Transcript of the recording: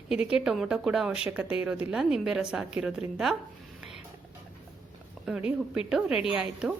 ಇದಕ್ಕೆ ಟೊಮೊಟೊ ಕೂಡ ಅವಶ್ಯಕತೆ ಇರೋದಿಲ್ಲ, ನಿಂಬೆ ರಸ ಹಾಕಿರೋದ್ರಿಂದ. ನೋಡಿ, ಉಪ್ಪಿಟ್ಟು ರೆಡಿ ಆಯಿತು.